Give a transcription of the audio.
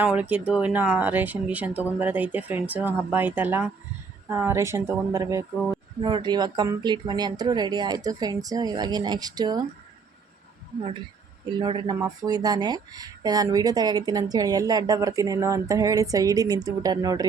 ಉಳ್ಕಿದ್ದು ಇನ್ನು ರೇಷನ್ ಗೀಷನ್ ತೊಗೊಂಡು ಬರೋದೈತೆ ಫ್ರೆಂಡ್ಸು. ಹಬ್ಬ ಐತಲ್ಲ, ರೇಷನ್ ತೊಗೊಂಡು ಬರಬೇಕು. ನೋಡಿರಿ, ಇವಾಗ ಕಂಪ್ಲೀಟ್ ಮನೆ ಅಂತೂ ರೆಡಿ ಆಯಿತು ಫ್ರೆಂಡ್ಸು. ಇವಾಗ ನೆಕ್ಸ್ಟು ನೋಡಿರಿ, ಇಲ್ಲಿ ನೋಡಿರಿ, ನಮ್ಮ ಅಪ್ಪು ಇದ್ದಾನೆ. ನಾನು ವೀಡಿಯೋ ತೆಗಿತೀನಿ ಅಂತ ಹೇಳಿ ಎಲ್ಲ ಅಡ್ಡ ಬರ್ತೀನೇನೋ ಅಂತ ಹೇಳಿ ಸೈಡಿಗೆ ನಿಂತು ಬಿಟ್ಟಾರೆ ನೋಡಿರಿ.